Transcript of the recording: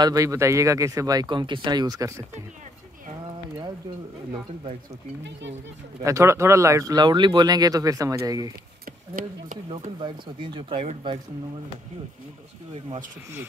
भाई बताइएगा कि इस बाइक को हम किस तरह यूज़ कर सकते हैं। हाँ यार, जो लोकल बाइक्स होती हैं तो थोड़ा थोड़ा लाउडली बोलेंगे तो फिर समझ आएगी। अरे दूसरी लोकल बाइक्स होती हैं, जो प्राइवेट बाइक्स उन लोगों ने रखी होती हैं, तो उसकी तो एक मास्टर की।